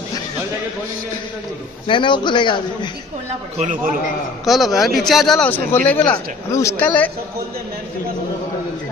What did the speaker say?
नहीं नहीं, वो खुलेगा अभी। खोलो खोलो। खोलो भाई, पीछे आ जाना, उसको खोलने बोला अभी उसका ले।